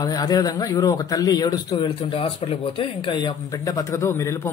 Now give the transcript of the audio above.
అదేవిధంగా ఎవరో ఒక తల్లి ఏడుస్తూ వెళ్తుంటే హాస్పిటల్కి పోతే ఇంకా బిడ్డ బతకదు, మీరు వెళ్ళిపో.